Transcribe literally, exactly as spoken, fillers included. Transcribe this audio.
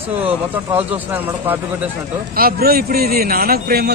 మొత్తం ట్రాల్స్ వస్తున్నాయి అనమాట, కాపీ కొట్టేసినట్టు. బ్రో ఇప్పుడు ఇది నాన్నకు ప్రేమ.